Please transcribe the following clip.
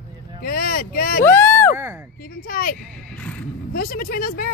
Good, good, Woo! Keep him tight. Push him between those barrels.